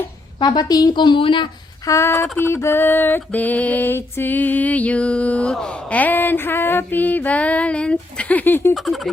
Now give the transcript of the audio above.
Babatiin ko muna. Happy birthday to you and happy Valentine.